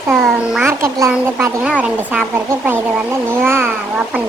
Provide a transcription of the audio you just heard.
So மார்க்கெட்டில் வந்து பார்த்தீங்கன்னா ஒரு 2 ஷாப் இருக்குது. இப்போ இது வந்து நியூவாக ஓப்பன்.